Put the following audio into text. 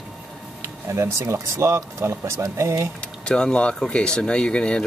And then single lock is locked. To unlock, press button A. To unlock, okay, so now you're going to end